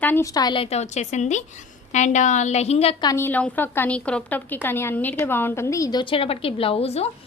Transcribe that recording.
కానీ స్టైల్ అయితే వచ్చేసింది. అండ్ లెహెంగా కానీ, లాంగ్ ఫ్రాక్ కానీ, క్రాప్ టాప్కి కానీ అన్నిటికీ బాగుంటుంది. ఇది వచ్చేటప్పటికి బ్లౌజు.